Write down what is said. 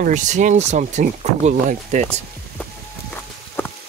Never seen something cool like this.